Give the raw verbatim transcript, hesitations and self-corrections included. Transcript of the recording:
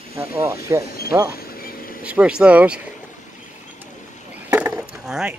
Uh, oh, shit. Well, squish those. All right.